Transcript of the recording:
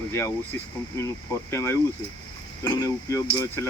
જે આ ઓસિસ કંપનીનું ફોર્ટેમ આવ્યું છે, તેનો મેં ઉપયોગ છેલ્લા